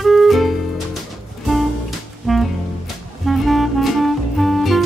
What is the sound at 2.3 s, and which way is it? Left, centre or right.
Music, centre.